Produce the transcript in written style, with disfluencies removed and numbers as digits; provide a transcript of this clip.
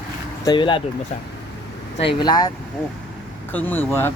ใช้เวลาโดนบ่ช่าง ใช้เวลาโอ้ครึ่งมื้อบ่ครับ